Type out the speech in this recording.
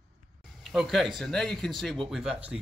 Okay, so now you can see what we've actually